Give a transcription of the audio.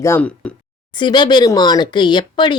சிவபெருமானுக்கு எப்படி